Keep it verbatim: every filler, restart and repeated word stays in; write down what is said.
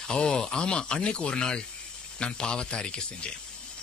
ஓ ஆமா, அன்னைக்கு ஒரு நாள் நான் பாவத்தை அறிக்கை செஞ்சேன்.